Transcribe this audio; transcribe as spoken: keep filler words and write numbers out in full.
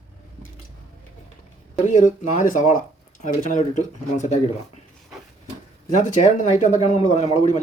ചെറിയൊരു നാല് സവാള ആ വെളിച്ചെണ്ണയിലോട്ടിട്ട് നമ്മൾ സെറ്റാക്കി എടുക്കണം. ഇതിനകത്ത് ചേരേണ്ട ഐറ്റം എന്തൊക്കെയാണെന്ന് നമ്മൾ പറഞ്ഞത് മുളക് പൊടി.